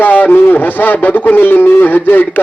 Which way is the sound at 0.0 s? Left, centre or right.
Left.